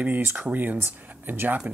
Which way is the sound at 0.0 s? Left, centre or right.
Right.